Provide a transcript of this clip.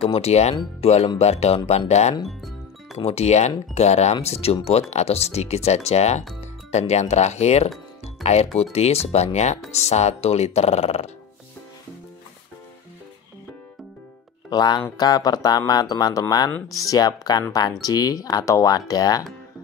Kemudian 2 lembar daun pandan, kemudian garam sejumput atau sedikit saja, dan yang terakhir air putih sebanyak 1 liter. Langkah pertama teman-teman, siapkan panci atau wadah.